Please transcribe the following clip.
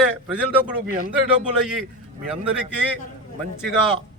ప్రజల డబ్బులు, మీ అందరి డబ్బులు అయ్యి మీ అందరికీ మంచిగా.